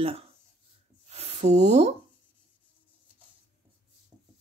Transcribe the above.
Faux.